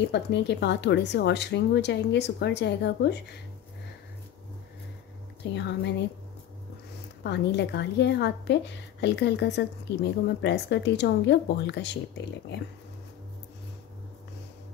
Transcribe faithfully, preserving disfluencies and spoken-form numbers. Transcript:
ये पकने के बाद थोड़े से और श्रिंक हो जाएंगे, सुकड़ जाएगा कुछ। तो यहाँ मैंने पानी लगा लिया है हाथ पे, हल्का हल्का सा कीमे को मैं प्रेस करती जाऊँगी और बॉल का शेप दे लेंगे।